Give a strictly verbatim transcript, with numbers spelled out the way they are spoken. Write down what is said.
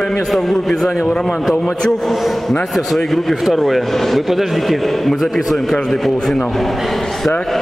Место в группе занял Роман Толмачев, Настя в своей группе второе. Вы подождите, мы записываем каждый полуфинал. Так.